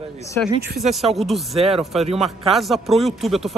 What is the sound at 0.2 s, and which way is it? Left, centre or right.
Speech, centre.